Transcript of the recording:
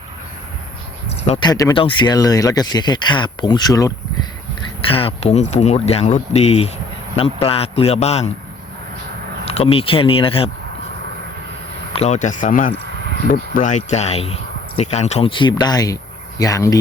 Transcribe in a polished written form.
เราแทบจะไม่ต้องเสียเลย เราจะเสียแค่ค่าผงชูรส ค่าผงปรุงรสอย่างรสดี น้ำปลาเกลือบ้าง ก็มีแค่นี้นะครับ เราจะสามารถลดรายจ่ายในการครองชีพได้อย่างดี